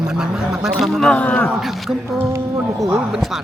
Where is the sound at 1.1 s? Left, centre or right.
Centre.